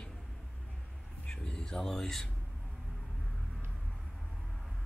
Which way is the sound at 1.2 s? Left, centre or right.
Centre.